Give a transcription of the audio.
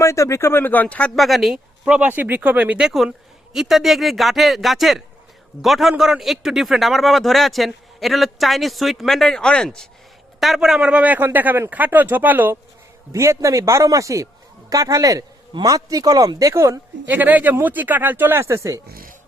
সম্মানিত বৃক্ষপ্রেমীগণ, ছাদ বাগানি, প্রবাসী বৃক্ষপ্রেমী, দেখুন ইত্যাদি একটি গাছের গঠন গড়ন একটু ডিফারেন্ট। আমার বাবা ধরে আছেন, এটা হলো Chinese sweet Mandarin orange. তারপরে আমার বাবা এখন দেখাবেন খাটো ঝোপালো ভিয়েতনামি 12 মাসি কাঁঠালের মাতৃকলম। দেখুন এখানে এই যে মুচি কাঁঠাল চলে আসতেছে।